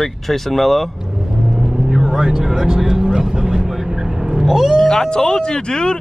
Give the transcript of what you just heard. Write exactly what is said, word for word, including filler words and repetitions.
Trayson Mello. You were right too. It actually is relatively quick. Oh, I told you, dude.